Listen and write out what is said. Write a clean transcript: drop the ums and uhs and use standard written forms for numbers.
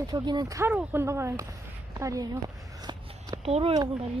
저기는 차로 건너가는 다리예요. 도로용 다리.